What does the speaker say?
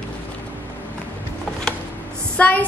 Size.